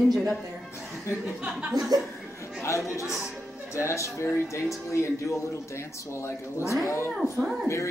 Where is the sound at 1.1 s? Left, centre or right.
Centre.